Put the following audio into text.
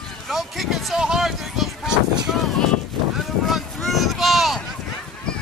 Don't kick it so hard that it goes past the cone. Let him run through the ball.